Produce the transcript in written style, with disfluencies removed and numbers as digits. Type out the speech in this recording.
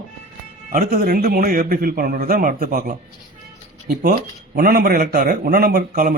அடுத்தது 2 3 எப்படி ஃபில் பண்ணணுன்றதை நம்ம அடுத்து பார்க்கலாம். இப்போ 1ஆம் நம்பர் எலக்டாரு 1ஆம் நம்பர் காலம்.